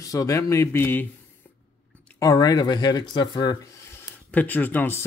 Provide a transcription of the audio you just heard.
So that may be all right of a hit, except for pitchers don't